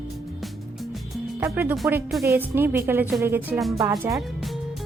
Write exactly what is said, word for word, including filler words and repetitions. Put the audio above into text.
তারপরে দুপুরে একটু রেস্ট নিয়ে বিকেলে চলে গেছিলাম বাজার।